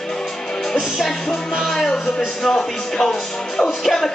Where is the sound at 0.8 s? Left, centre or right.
Centre.